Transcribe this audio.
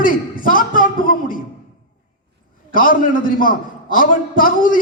சாத்தான் புக முடியும்? காரணம் என்ன தெரியுமா? அவன் தகுதி.